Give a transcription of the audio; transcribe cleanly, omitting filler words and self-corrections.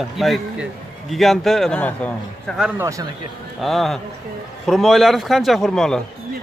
Gigantga. Giganti nimasi? O'sha qarindoshiniki. Ha. Xurmoylaringiz qancha xurmolar?